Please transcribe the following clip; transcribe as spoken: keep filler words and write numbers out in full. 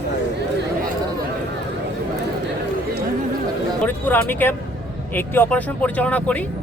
Faridpur army camp একটি operation পরিচালনা করি।